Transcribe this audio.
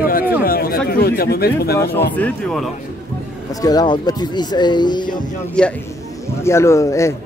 On a toujours le thermomètre au même endroit. Et puis voilà. Parce que là, bah, il y a le.